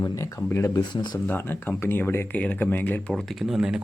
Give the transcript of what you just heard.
മുന്നേ കമ്പനിയുടെ ബിസിനസ് എന്താണ്, കമ്പനി എവിടെയൊക്കെ ഏതൊക്കെ മേഖലയിൽ പ്രവർത്തിക്കുന്നു എന്നതിനെ.